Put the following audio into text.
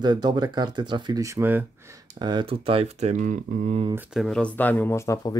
Dobre karty trafiliśmy tutaj w tym rozdaniu, można powiedzieć.